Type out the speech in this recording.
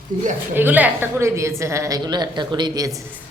এগুলো একটা করেই দিয়েছে, হ্যাঁ এগুলো একটা করেই দিয়েছে।